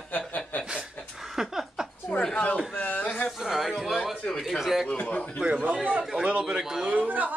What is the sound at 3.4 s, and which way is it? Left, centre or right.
Speech, centre.